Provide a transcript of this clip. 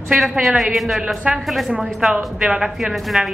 Soy una española viviendo en Los Ángeles, hemos estado de vacaciones de Navidad.